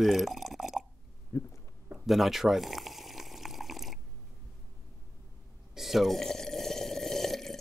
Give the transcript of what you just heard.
It. Then I tried. So.